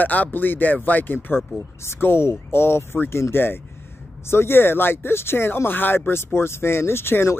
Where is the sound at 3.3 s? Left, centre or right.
Left.